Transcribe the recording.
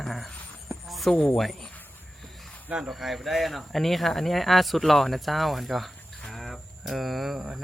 สวย ร้านต่อขายไปได้อะเนาะ อันนี้ค่ะ อันนี้ไอ้อาสุดหล่อนะเจ้า อันก็ ครับ เออ